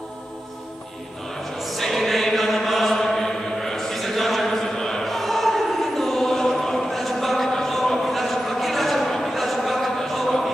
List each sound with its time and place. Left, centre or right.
1.6 s chant: centre